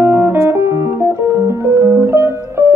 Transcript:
(no speech)